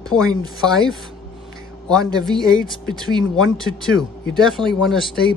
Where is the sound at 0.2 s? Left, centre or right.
Centre.